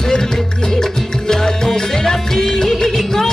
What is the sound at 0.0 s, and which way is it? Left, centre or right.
Music, centre.